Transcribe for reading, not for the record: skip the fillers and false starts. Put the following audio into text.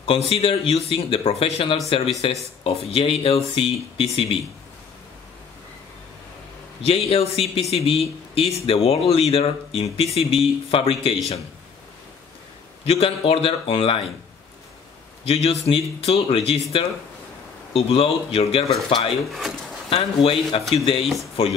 Consider using the professional services of JLCPCB. JLCPCB is the world leader in PCB fabrication. You can order online. You just need to register, upload your Gerber file, and wait a few days for your